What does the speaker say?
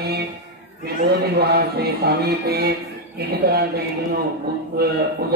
මේ බෝධීන් වහන්සේ සමීපයේ ඉදි කරන්නට යෙදුණු.